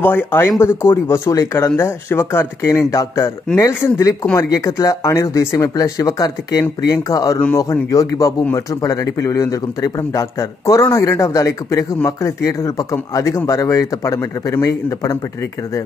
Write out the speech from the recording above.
ரூபாய் 50 கோடி வசூலை கடந்த சிவகார்த்திகேயனின் டாக்டர். நெல்சன் திலீப்குமார் இயக்கத்தில் அனிருத் இசையமைப்பில் சிவகார்த்திகேயன், பிரியங்கா அருள்மோகன், யோகி பாபு மற்றும் பலர் நடிப்பில் வெளிவந்திருக்கும் திரைப்படம் டாக்டர். கொரோனா இரண்டாவது அலைக்கு பிறகு மக்களை தியேட்டர்கள் பக்கம் அதிகம் வரவழைத்த படம் என்ற பெருமையை இந்த படம் பெற்றிருக்கிறது.